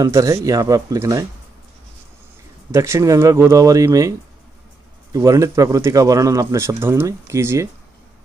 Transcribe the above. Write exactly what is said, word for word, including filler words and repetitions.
अंतर है, यहाँ पर आपको लिखना है। दक्षिण गंगा गोदावरी में वर्णित प्रकृति का वर्णन अपने शब्दों में कीजिए।